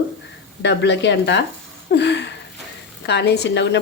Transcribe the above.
డబ్బులకి అంట. కానీ చిన్నగా.